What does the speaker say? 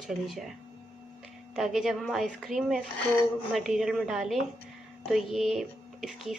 चली जाए, ताकि जब हम आइसक्रीम में इसको मटेरियल में डालें तो ये इसकी।